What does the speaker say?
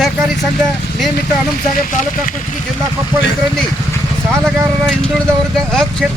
ಸಹಕಾರಿ ಸಂಘ ನಿಯಮಿತ ಹನುಮಸಾಗರ್, ತಾಲೂಕಾ ಕುಷ್ಟಗಿ, ಜಿಲ್ಲಾ ಕೊಪ್ಪಳ. ಇದರಲ್ಲಿ ಸಾಲಗಾರರ ಹಿಂದುಳಿದ ವರ್ಗ ಅ ಕ್ಷೇತ್ರ.